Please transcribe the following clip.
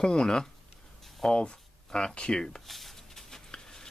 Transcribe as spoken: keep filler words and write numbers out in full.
Corner of our cube.